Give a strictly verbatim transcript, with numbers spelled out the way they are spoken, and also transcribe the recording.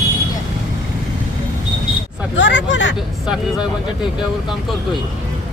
साखरे साहेबांच्या साखरे साहेबांच्या ठेक्यावर काम करतोय.